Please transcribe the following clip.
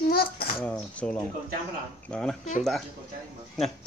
Milk. ចូលឡង កូនចាំបានណាខ្ជិលដាក់ណា។